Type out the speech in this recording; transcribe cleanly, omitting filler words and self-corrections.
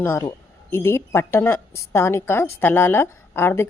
ఇది పట్టణ స్థానిక స్థలాల ఆర్థిక.